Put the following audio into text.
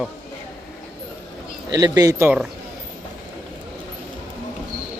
Elevator.